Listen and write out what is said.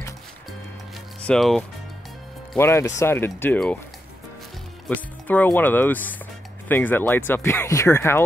So what I decided to do was throw one of those things that lights up your house.